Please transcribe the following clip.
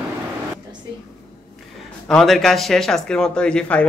আমাদের কাজ শেষ আজকের মতো। এই যে ফাইভ।